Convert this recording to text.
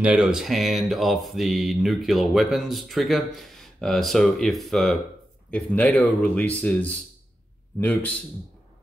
NATO's hand off the nuclear weapons trigger. So if NATO releases nukes,